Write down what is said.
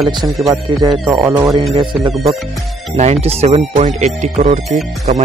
Collection की बात की जाए तो ऑल ओवर इंडिया से लगभग 97.80 करोड़ की कमाई।